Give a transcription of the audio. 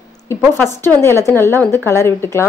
இப்போ ஃபஸ்ட்டு வந்து எல்லாத்தையும் நல்லா வந்து கலரி விட்டுக்கலாம்.